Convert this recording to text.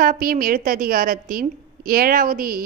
தொல்காப்பியம் எழுத்ததிகாரத்தின் 7வது.